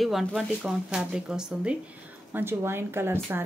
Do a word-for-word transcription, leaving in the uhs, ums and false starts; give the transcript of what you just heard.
One twenty count fabric వస్తుంది. మంచి wine colour sari.